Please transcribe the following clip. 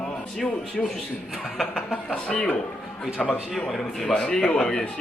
CEO 출신. CEO. 여기 자막 CEO 막 이런 거 써봐요. CEO 여기.